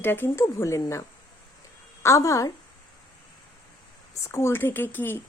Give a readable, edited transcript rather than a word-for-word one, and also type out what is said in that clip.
এটা কিন্তু ভোলেন না। আবার স্কুল থেকে কি